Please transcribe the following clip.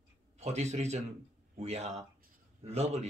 For this reason, we are lovely.